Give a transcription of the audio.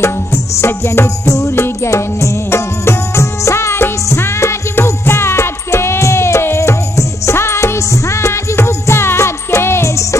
सजन टुर गए ने। सारी सांझ मुका के, सारी सांझ मुका के।